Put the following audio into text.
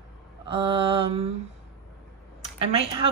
I might have